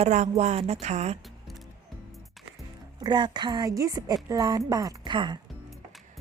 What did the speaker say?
ารางวานะคะ ราคา 21 ล้านบาทค่ะ